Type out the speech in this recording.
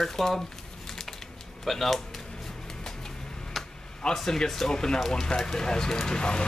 Club, but nope. Austin gets to open that one pack that has guaranteed holo.